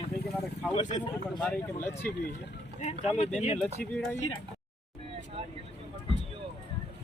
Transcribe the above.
કે મારે ખાવું છે નથી, પણ મારે કે લચ્છી પીવી છે. ચાલો, બેનને લચ્છી પીવડાવીએ.